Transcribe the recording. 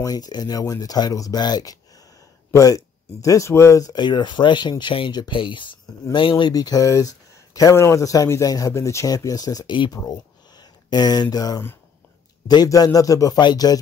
Points and they'll win the titles back. But this was a refreshing change of pace, mainly because Kevin Owens and Sami Zayn have been the champions since April. And they've done nothing but fight Judgment.